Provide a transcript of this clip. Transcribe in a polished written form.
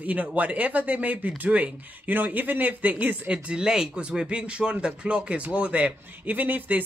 Whatever they may be doing, even if there is a delay, because we're being shown the clock as well there, even if there's